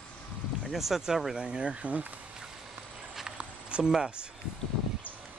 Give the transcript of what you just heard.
I guess that's everything here, huh? It's a mess.